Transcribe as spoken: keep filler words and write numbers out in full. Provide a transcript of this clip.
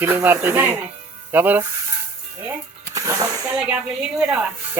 Kilo मारता येते नाही नाही. का बरं? हे? आपण त्याला की आपल्याला येईन वेळावा.